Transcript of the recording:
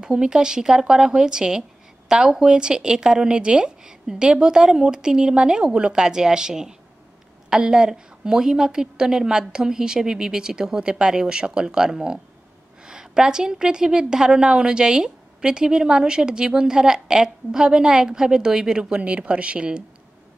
ভূমিকা স্বীকার করা হয়েছে, তাও হয়েছে এ কারণে যে দেবতার মূর্তি নির্মাণে ওগুলো কাজে আসে। আল্লাহর মহিমা কীর্তনের মাধ্যম হিসেবে বিবেচিত হতে পারে ও সকল কর্ম। প্রাচীন পৃথিবীর ধারণা অনুযায়ী পৃথিবীর মানুষের জীবনধারা একভাবে না একভাবে দৈবের উপর নির্ভরশীল।